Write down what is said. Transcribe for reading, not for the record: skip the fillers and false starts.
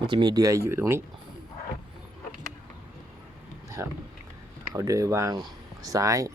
มันจะมีเดือยอยู่ตรงนี้ นะครับ เอาเดือยวางซ้าย